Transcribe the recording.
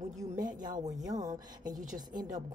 When you met, y'all were young, and you just end up